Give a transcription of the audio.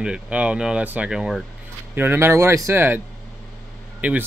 It. Oh no, that's not gonna work. You know, no matter what I said, it was.